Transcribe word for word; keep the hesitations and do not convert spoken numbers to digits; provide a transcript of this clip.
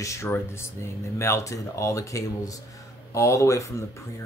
Destroyed this thing. They melted all the cables all the way from the pre.